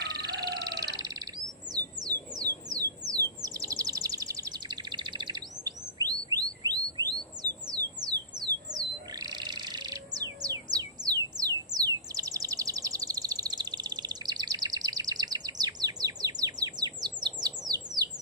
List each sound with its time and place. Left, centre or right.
0.0 s bird: centre
2.7 s a sound: centre
8.5 s bird: centre